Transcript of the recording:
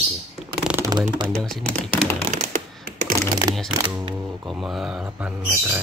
Lumayan panjang sih ini, sekitar kurang lebihnya 1,8 meter.